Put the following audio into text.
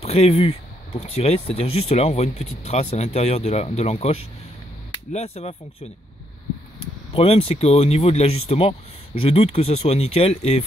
Prévu pour tirer, c'est-à-dire juste là, on voit une petite trace à l'intérieur de l'encoche. Là, ça va fonctionner. Le problème, c'est qu'au niveau de l'ajustement, je doute que ce soit nickel et